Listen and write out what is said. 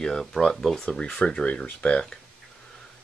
Brought both the refrigerators back.